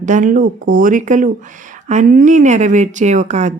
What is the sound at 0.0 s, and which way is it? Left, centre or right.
A woman's voice, right.